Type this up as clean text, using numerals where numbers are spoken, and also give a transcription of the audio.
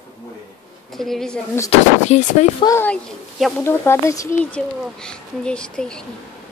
Телевизор. Ну что, тут есть Wi-Fi. Я буду выкладывать видео. Надеюсь, это их не.